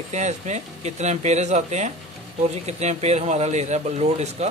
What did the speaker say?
देखते हैं इसमें कितने एम्पेयर्स आते हैं और ये कितने एम्पेयर हमारा ले रहा है लोड इसका।